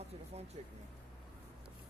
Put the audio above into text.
Telefon çekmiyor.